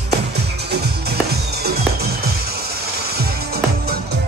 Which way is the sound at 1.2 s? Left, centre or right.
Right.